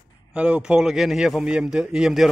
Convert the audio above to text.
Hello, Paul again here from EMDR.